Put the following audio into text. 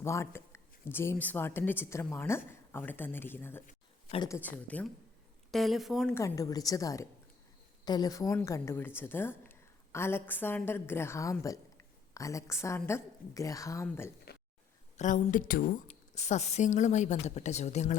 What. James വാട്ടിന്റെ ചിത്രമാണ് അവിടെ തന്നിരിക്കുന്നത്. അടുത്ത ചോദ്യം, ടെലിഫോൺ കണ്ടുപിടിച്ചതാര്? ടെലിഫോൺ കണ്ടുപിടിച്ചത് Alexander Graham Bell. Alexander Graham Bell. Round 2 സസ്യങ്ങളുമായി ബന്ധപ്പെട്ട ചോദ്യങ്ങളാണ്.